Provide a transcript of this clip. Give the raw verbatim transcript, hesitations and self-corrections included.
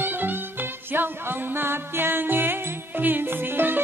ရောက်အောင်သာပြန်ငယ်ခင်စီ။